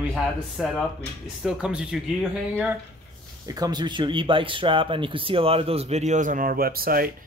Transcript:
We have this set up. It still comes with your gear hanger. It comes with your e-bike strap, and you can see a lot of those videos on our website.